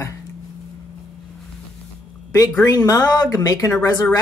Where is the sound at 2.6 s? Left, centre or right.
Left.